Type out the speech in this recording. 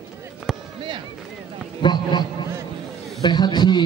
वाह वाह, बेहद ही।